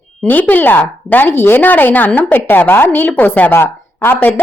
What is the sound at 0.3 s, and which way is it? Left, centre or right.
A woman's voice, left.